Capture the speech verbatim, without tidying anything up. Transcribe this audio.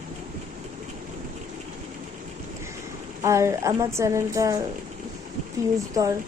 আর আমার চ্যানেলটা ভিউজ দরকার।